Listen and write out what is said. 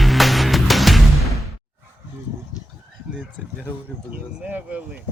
Не це, я говорю І невелика.